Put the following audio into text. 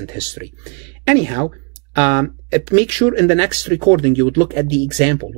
History. Anyhow, make sure in the next recording you would look at the example.